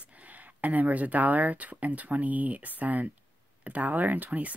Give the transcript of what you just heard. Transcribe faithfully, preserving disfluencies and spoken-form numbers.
And then there's a dollar and twenty cent, a dollar and twenty cent.